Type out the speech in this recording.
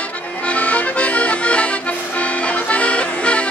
(no speech)